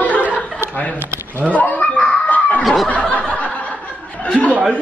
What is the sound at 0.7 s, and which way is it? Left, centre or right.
Speech, left.